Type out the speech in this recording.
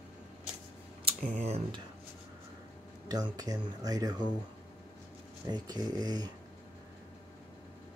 And Duncan, Idaho, aka.